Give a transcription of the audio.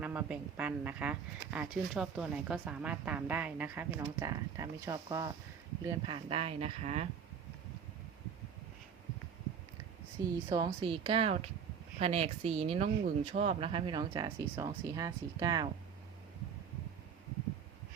นำมาแบ่งปันนะคะชื่นชอบตัวไหนก็สามารถตามได้นะคะ พี่น้องจ๋าถ้าไม่ชอบก็เลื่อนผ่านได้นะคะ4249แผนก4นี่น้องหวึงชอบนะคะ พี่น้องจ๋า42 45 49